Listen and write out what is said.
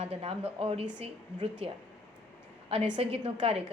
નામનો ઓડિસી નૃત્ય અને સંગીતનો કાર્યક્રમ.